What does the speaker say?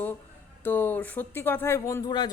তো সত্যি কথাই বন্ধুরা।